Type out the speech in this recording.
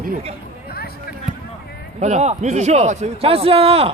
가자. 민수 슛. 찬스잖아.